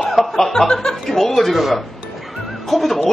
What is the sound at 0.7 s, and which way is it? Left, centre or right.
Speech, left.